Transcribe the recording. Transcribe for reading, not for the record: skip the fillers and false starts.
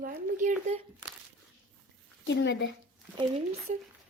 Slime mı girdi? Girmedi. Emin misin?